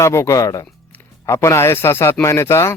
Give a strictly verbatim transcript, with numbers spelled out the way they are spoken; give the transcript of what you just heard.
बोकड. आपण आहे सहा सात महिन्याचा.